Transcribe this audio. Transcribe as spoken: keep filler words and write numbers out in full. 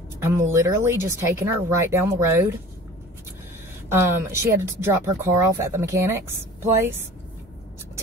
I'm literally just taking her right down the road. Um, she had to drop her car off at the mechanic's place.